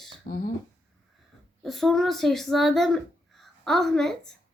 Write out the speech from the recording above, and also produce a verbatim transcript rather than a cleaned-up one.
Hı hı. Sonra Şehzade Ahmet.